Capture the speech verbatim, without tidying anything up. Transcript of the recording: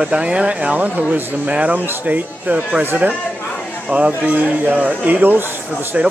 Diana Allen, who is the Madam State uh, President of the uh, Eagles for the state of